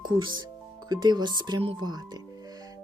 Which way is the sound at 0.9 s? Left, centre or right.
Centre.